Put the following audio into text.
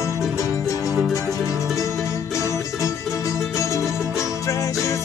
Treasures.